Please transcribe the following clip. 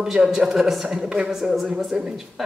Objeto de adoração e depois você usa em você mesmo.